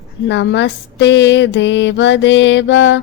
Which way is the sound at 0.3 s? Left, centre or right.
Left.